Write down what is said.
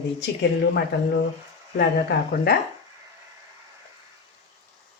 చికెన్లు మటన్లు లాగా కాకుండా.